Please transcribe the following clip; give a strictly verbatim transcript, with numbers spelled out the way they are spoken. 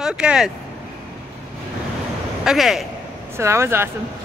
Focus. Okay, so that was awesome.